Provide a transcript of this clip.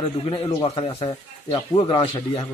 दुखी न। एह् लोक आखा दे असें एह् आपूं गै ग्रांऽ छड्डियै असें।